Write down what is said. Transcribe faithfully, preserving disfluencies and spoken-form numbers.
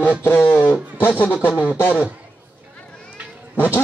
Nuestro casi comunitario.